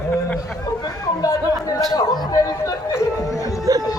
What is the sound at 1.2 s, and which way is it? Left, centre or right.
Speech, left.